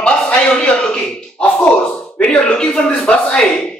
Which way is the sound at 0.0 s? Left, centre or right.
Left.